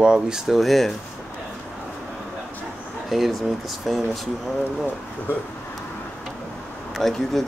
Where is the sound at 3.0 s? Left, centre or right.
Centre.